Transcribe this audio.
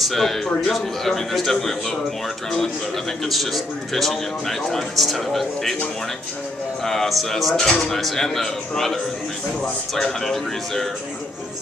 Say, I mean, there's definitely a little bit more adrenaline, but I think it's just pitching at nighttime instead of at 8 in the morning. So that was nice. And the weather. I mean, it's like 100 degrees there.